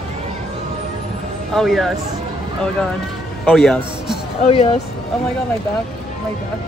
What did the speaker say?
Oh yes. Oh god. Oh yes. Oh yes. Oh my god, my back. My back.